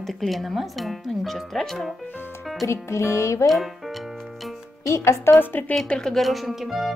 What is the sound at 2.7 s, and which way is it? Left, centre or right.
Music, left.